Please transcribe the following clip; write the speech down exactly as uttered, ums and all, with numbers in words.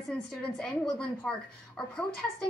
And students in Woodland Park are protesting.